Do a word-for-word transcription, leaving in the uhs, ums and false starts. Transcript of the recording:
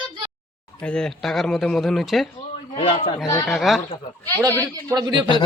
এই যে টাকার মধ্যে মধু নিচ্ছে, এই যে কাকা। পুরো ভিডিও, পুরো ভিডিও ফেলে।